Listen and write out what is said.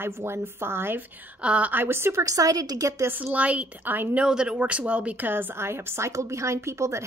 515. I was super excited to get this light. I know that it works well because I have cycled behind people that